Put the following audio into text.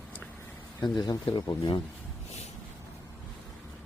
현재 상태를 보면.